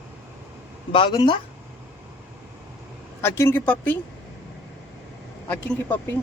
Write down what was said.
బాగుందా? అక్కింకి పప్పి, అక్కింకి పప్పి.